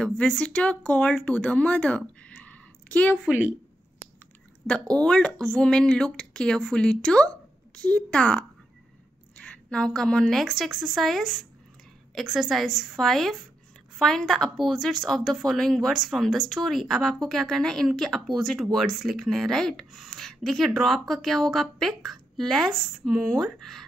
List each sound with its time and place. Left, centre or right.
0.0 s speech: centre
5.0 s a woman's voice: centre
10.4 s speech: centre